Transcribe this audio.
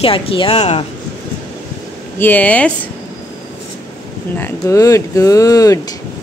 क्या किया? Yes, good good.